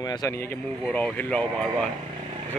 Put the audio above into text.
ऐसा नहीं है कि मूव हो रहा हो, हिल रहा हो बार बार।